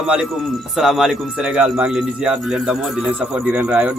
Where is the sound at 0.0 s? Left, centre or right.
Right.